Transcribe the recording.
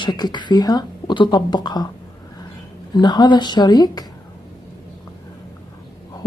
تشكك فيها وتطبقها، إن هذا الشريك.